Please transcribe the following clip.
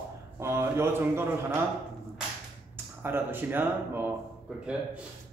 요 정도를 하나 알아두시면 뭐 그렇게.